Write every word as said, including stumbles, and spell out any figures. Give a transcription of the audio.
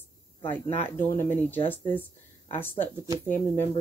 like not doing them any justice. I slept with your family members.